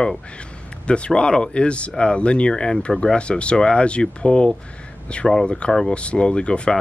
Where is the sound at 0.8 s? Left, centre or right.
Left.